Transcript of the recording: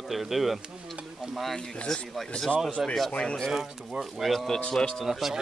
They're doing. On mine, you can see like As long as they've got some eggs to work with, that's less than, I think.